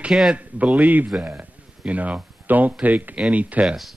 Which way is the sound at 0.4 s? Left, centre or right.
Right.